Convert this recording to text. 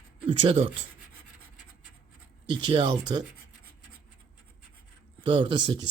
3'e 4. 2'ye 6. 4'e 8.